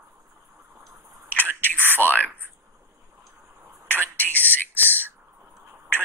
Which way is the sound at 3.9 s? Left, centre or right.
Left.